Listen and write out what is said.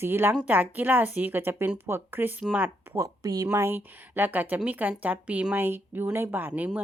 หลังจากกีฬาสีก็จะเป็นพวกคริสต์มาสพวกปีใหม่ แล้วก็จะมีการจัดปีใหม่อยู่ในบ้านในเมือง